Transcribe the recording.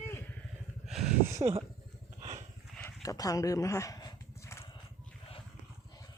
กลับทางเดิมนะคะ